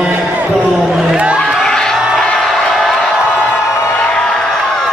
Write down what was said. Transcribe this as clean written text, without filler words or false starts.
Dahlman.